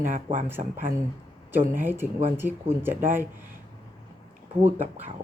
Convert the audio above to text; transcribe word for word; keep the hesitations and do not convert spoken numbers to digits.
นาความสัมพันธ์จนให้ถึงวันที่คุณจะได้ พูดกับเขา